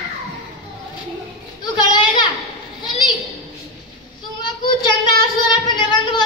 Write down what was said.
तू खड़ा है जा। चली। तुमको चंदा असुर पे निबंध।